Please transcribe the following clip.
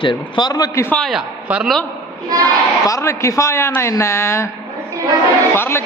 சரி, ஃபர்லு கிஃபாயா. ஃபர்லு கிஃபாயானா என்ன? ஃபர்லு.